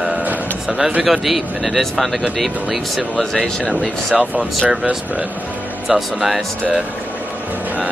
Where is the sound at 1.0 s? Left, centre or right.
Centre.